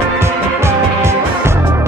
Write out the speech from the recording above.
(no speech)